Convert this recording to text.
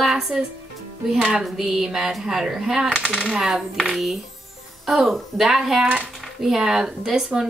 Glasses. We have the Mad Hatter hat. We have the, oh, that hat. We have this one.